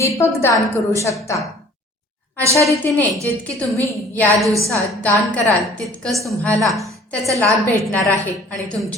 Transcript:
दीपक दान करू शकता. अशा रीतीने जितकी तुम्ही या दिवसात दान कराल तितकंच तुम्हाला त्याचा लाभ भेटणार आहे आणि तुमची.